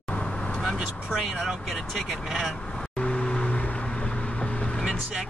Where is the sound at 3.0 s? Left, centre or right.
Left.